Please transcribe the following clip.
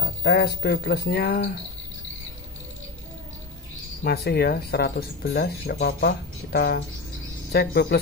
Tes B plusnya masih ya 111, nggak apa-apa. Kita cek B plus.